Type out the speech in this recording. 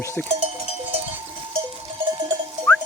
Demiştik.